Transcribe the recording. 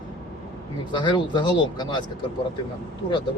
Ну, загалом канадська корпоративна культура.